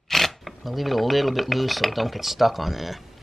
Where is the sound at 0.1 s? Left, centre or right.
Centre.